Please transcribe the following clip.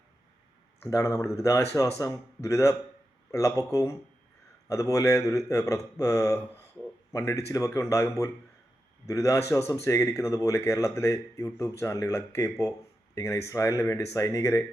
എന്താണ് നമ്മുടെ ദുരിതാശ്വാസം, ദുരിത വെള്ളപ്പൊക്കവും അതുപോലെ മണ്ണിടിച്ചിലുമൊക്കെ ഉണ്ടാകുമ്പോൾ ദുരിതാശ്വാസം ശേഖരിക്കുന്നത് പോലെ കേരളത്തിലെ യൂട്യൂബ് ചാനലുകളൊക്കെ ഇപ്പോൾ ഇങ്ങനെ ഇസ്രായേലിന് വേണ്ടി സൈനികരെ.